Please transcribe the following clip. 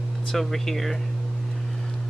That's over here.